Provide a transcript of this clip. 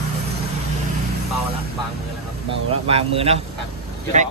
เบาละวางมือแล้วครับ เบาละวางมือเนาะ ครับ